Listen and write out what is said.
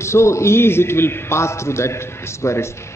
So easy it will pass through that square.